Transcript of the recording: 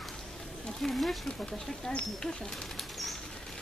Así mexko ta xek ta mikusha.